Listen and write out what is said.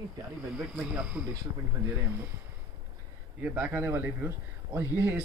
प्यारी वेलवेट में ही आपको डिजिटल प्रिंट में दे रहे हैं हम लोग। ये बैक आने वाले व्यूअर्स और ये है।